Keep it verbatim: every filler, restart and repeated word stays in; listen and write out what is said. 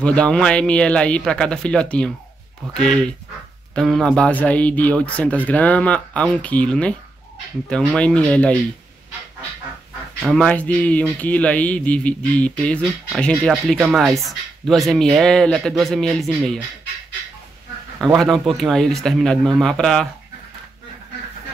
Vou dar um mililitro aí para cada filhotinho, porque estamos na base aí de oitocentas gramas a um quilo, né? Então um mililitro aí. A mais de um quilo aí de, de peso, a gente aplica mais duas mililitros até duas mililitros e meia. Aguardar um pouquinho aí eles terminar de mamar pra